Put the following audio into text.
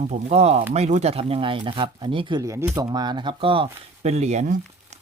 ผมก็ไม่รู้จะทำยังไงนะครับ อันนี้คือเหรียญที่ส่งมานะครับ ก็เป็นเหรียญ